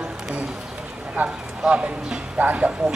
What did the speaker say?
นะครับก็เป็นการจับกุม